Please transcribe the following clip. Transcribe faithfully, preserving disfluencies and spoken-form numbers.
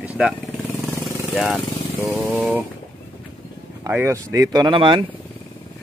Isda. Yan. So ayos dito na naman.